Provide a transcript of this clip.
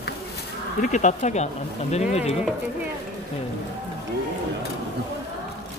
이렇게 다 차게 안 되는 거예요, 지금? 네.